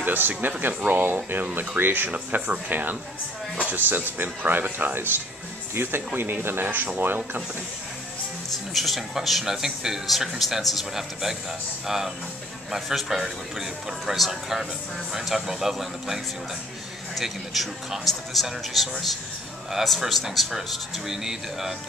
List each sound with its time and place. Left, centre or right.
0.0 s speech: right
8.7 s speech: centre
17.2 s speech: centre